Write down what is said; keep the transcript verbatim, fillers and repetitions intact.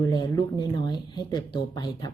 แลลูกน้อยๆให้เติบโตไป